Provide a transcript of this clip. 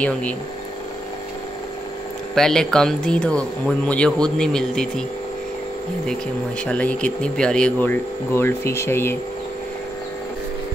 होंगी। पहले कम थी तो मुझे खुद नहीं मिलती थी। ये देखिए माशाल्लाह ये कितनी प्यारी है गोल्ड फिश है ये।